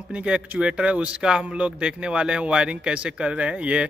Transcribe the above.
Company का actuator है, उसका हम लोग देखने वाले हैं वायरिंग कैसे कर रहे हैं। ये।